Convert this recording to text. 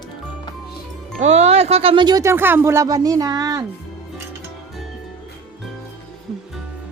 โอ้ยข้อยกันมาอยู่จนค่ำบุรบันนี้นาน